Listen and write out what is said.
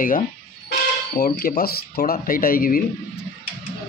आएगा। वोल्ट के पास थोड़ा टाइट आएगी व्हील।